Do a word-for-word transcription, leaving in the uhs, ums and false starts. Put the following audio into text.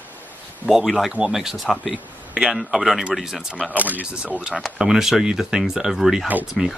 What we like and what makes us happy. Again, I would only really use it in summer. I wouldn't use this all the time. I'm gonna show you the things that have really helped me.